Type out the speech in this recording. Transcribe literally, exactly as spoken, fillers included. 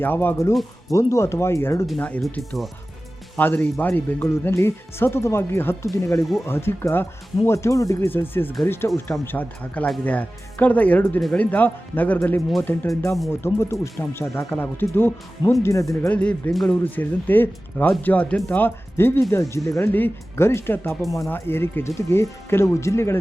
ಯಾವಾಗಲೂ ಒಂದು ಅಥವಾ ಎರಡು ದಿನ ಇರುತ್ತಿತ್ತು. ಆದರೆ ಈ ಬಾರಿ ಬೆಂಗಳೂರಿನಲ್ಲಿ ಸತತವಾಗಿ ಹತ್ತು ದಿನಗಳಿಗೂ ಅಧಿಕ ಮೂವತ್ತೇಳು ಡಿಗ್ರಿ ಸೆಲ್ಸಿಯಸ್ ಗರಿಷ್ಠ ಉಷ್ಣಾಂಶ ದಾಖಲಾಗಿದೆ. ಕಳೆದ ಎರಡು ದಿನಗಳಿಂದ ನಗರದಲ್ಲಿ ಮೂವತ್ತೆಂಟರಿಂದ ಮೂವತ್ತೊಂಬತ್ತು ಉಷ್ಣಾಂಶ ದಾಖಲಾಗುತ್ತಿದ್ದು, ಮುಂದಿನ ದಿನಗಳಲ್ಲಿ ಬೆಂಗಳೂರು ಸೇರಿದಂತೆ ರಾಜ್ಯಾದ್ಯಂತ ವಿವಿಧ ಜಿಲ್ಲೆಗಳಲ್ಲಿ ಗರಿಷ್ಠ ತಾಪಮಾನ ಏರಿಕೆ ಜೊತೆಗೆ ಕೆಲವು ಜಿಲ್ಲೆಗಳಲ್ಲಿ.